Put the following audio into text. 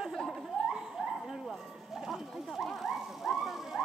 やるわ。あ、いた。